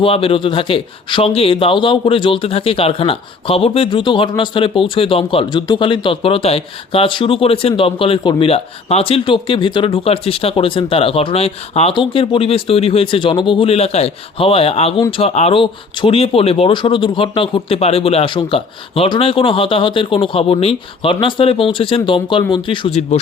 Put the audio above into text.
ধোঁয়া বেরোতে থাকে, সঙ্গে দাউ দাউ করে জ্বলতে থাকে কারখানা। খবর পেয়ে দ্রুত ঘটনাস্থলে পৌঁছয় দমকল। যুদ্ধকালীন তৎপরতায় কাজ শুরু করেছেন দমকলের কর্মীরা। পাঁচিল টপকে ভেতরে ঢোকার চেষ্টা করেছেন তারা। ঘটনায় আতঙ্কের পরিবেশ তৈরি হয়েছে। জনবহুল এলাকায় হওয়ায় আগুন আরও ছড়িয়ে পড়লে বড়সড় দুর্ঘটনা ঘটতে পারে বলে আশঙ্কা। ঘটনায় কোনো হতাহতের কোনো খবর নেই। ঘটনাস্থলে পৌঁছেছেন দমকল মন্ত্রী সুজিত বসু।